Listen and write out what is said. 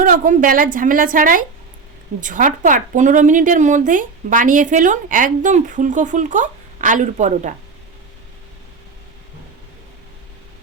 রকম বেলার ঝামেলা ছাড়াই ঝটপট 15 মিনিটের মধ্যেই বানিয়ে ফেলুন একদম ফুলকো ফুলকো আলুর পরোটা।